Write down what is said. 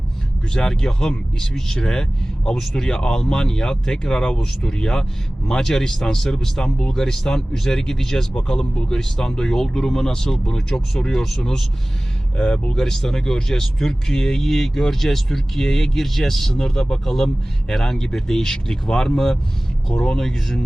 Güzergahım İsviçre, Avusturya, Almanya, tekrar Avusturya, Macaristan, Sırbistan, Bulgaristan üzeri gideceğiz. Bakalım Bulgaristan'da yol durumu nasıl? Bunu çok soruyorsunuz. Bulgaristan'ı göreceğiz, Türkiye'yi göreceğiz, Türkiye'ye gireceğiz. Sınırda bakalım herhangi bir değişiklik var mı? Korona yüzünden.